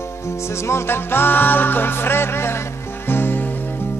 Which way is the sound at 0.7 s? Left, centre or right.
Left.